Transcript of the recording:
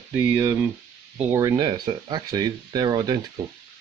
The bore in there, so actually they're identical.